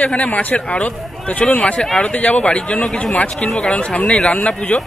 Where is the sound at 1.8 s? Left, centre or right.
Centre.